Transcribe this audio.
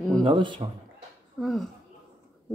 Another song.